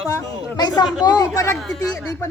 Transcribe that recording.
May 10. Di pa.